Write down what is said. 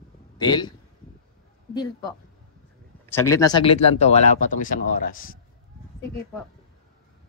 Deal? Deal po. Saglit na saglit lang to, wala pa tong isang oras. Sige po.